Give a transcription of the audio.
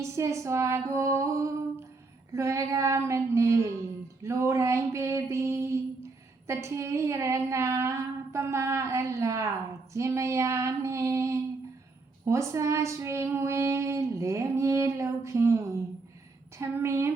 ရှက်စွာကိုလွယ်ကမနေလိုတိုင်းပေသည်တထေရဏပမအလာခြင်းမယာနှင့်ဝဆာရွှေငွေလဲမြေလုတ်ခင်ထမင်း။